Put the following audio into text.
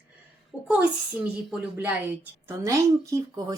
У когось в сім'ї полюбляють тоненькі, в когось